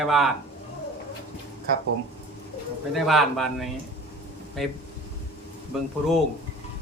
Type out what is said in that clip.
บ้าน ครับผม ไปในบ้านบ้านนี้ ไปเบิ่งผู้โรง